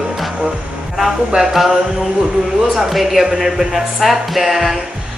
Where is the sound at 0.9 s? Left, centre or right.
Centre.